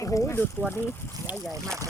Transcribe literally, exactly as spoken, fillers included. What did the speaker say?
โอ้โหดูตัวนี้หัวใหญ่มากเลย